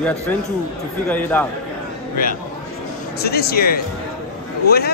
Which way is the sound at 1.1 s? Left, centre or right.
Centre.